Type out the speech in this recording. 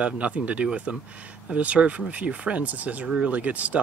I have nothing to do with them. I've just heard from a few friends this is really good stuff.